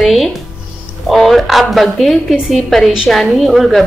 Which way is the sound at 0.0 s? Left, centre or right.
Centre.